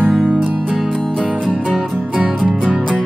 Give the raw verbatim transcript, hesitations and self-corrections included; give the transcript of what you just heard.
(no speech)